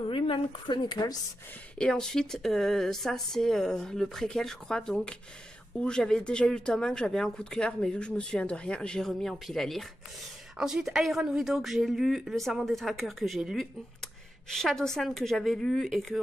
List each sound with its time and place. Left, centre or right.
1.8 s speech: centre
9.0 s speech: centre
10.6 s speech: centre
13.6 s speech: centre